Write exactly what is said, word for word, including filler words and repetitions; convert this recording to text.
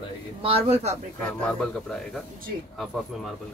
Marble fabric. हाँ, marble कपड़ा आएगा जी, हाफ हाफ में मार्बल।